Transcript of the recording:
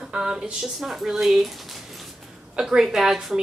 It's just not really a great bag for me.